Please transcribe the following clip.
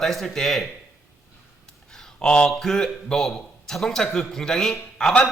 했을 때 그 뭐 자동차 그 공장이.